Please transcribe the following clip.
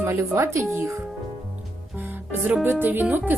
Малювати їх. Зробити вінок.